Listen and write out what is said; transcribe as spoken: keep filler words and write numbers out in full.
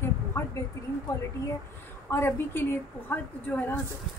बहुत बेहतरीन क्वालिटी है और अभी के लिए बहुत जो है ना।